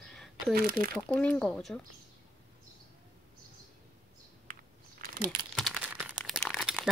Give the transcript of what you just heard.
Toilet paper 꾸민 거죠. 네.